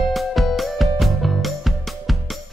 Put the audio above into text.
(no speech)